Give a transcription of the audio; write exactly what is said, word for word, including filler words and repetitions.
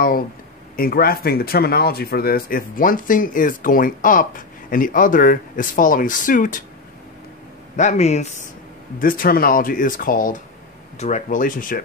In graphing, the terminology for this, if one thing is going up and the other is following suit, that means this terminology is called direct relationship.